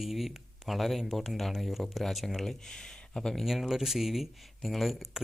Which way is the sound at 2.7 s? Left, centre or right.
Centre.